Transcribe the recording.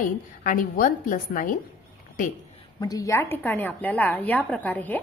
आणि 1 प्लस 9 10. म्हणजे या ठिकाणी आपल्याला या प्रकारे हे.